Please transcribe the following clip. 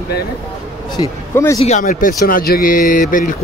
Bene. Sì. Come si chiama il personaggio per il